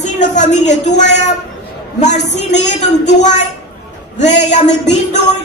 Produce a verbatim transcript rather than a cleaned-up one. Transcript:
Në familjet tuaja, mbarësi në jetën tuaj dhe jam e bindur.